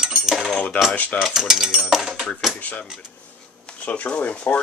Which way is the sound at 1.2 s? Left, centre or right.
Centre.